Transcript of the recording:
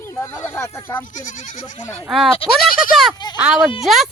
आता काम केलं की तुला पुन्हा आहे. पुन्हा कसं आवाज जास्त.